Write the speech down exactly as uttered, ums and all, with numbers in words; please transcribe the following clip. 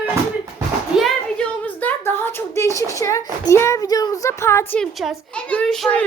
Diğer videomuzda daha çok değişik şeyler. Diğer videomuzda parti yapacağız. Görüşürüz.